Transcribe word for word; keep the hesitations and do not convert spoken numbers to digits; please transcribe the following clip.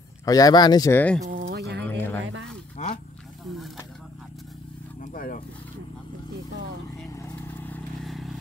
เขาย้ายบ้านเฉย อ๋อย้ายแล้วย้ายบ้าน ฮะ น้ำใส่หรอ F C ก็